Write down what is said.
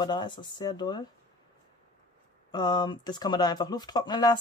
Da ist es sehr doll. Das kann man da einfach Luft trocknen lassen.